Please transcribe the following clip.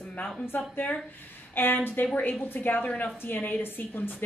Mountains up there, and they were able to gather enough DNA to sequence.